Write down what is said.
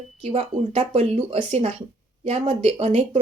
किंवा उलटा पल्लू असे नाही. यामध्ये अनेक.